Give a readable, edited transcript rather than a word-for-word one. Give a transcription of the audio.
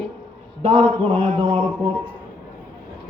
দাঁড় করায়া দেওয়ার পর।